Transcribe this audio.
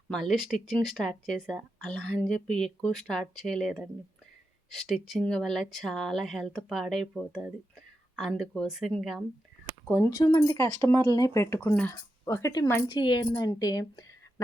మళ్ళీ stitching start చేశా. అలా అని చెప్పి ఎక్కువ స్టార్ట్ చేయలేదండి. స్టిచ్చింగ్ వల్ల చాలా హెల్త్ పాడైపోతుంది. అందుకోసంగా కొంచెం మంది కస్టమర్లనే పెట్టుకున్నా. ఒకటి మంచి ఏంటంటే.